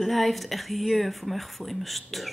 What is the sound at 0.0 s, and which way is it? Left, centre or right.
Speech, centre.